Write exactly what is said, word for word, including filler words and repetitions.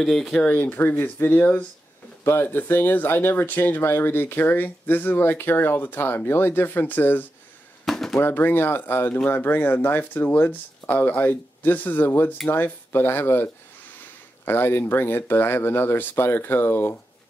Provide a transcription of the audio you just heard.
Everyday carry in previous videos, but the thing is, I never change my everyday carry. This is what I carry all the time. The only difference is when I bring out, uh, when I bring a knife to the woods, I, I this is a woods knife, but I have a, I didn't bring it, but I have another Spyderco.